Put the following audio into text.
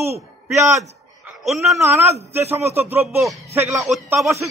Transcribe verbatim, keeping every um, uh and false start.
পেঁয়াজ, অন্যান্য আনাজ যে সমস্ত দ্রব্য সেগুলা অত্যাবশ্যক।